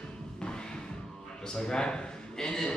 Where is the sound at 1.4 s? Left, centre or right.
Centre.